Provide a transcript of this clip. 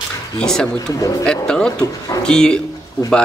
E isso é muito bom. É tanto que o